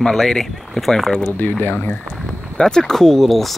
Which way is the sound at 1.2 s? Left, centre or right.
Left.